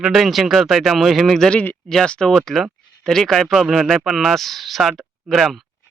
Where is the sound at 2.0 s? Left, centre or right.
Left.